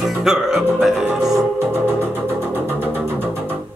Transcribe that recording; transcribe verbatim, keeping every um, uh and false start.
You're a mess.